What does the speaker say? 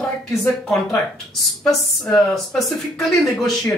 Contract is a contract specifically negotiated.